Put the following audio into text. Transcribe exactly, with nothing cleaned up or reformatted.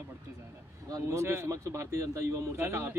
बढ़ते जा रहा है। राजभवन के समक्ष भारतीय जनता युवा मोर्चा का।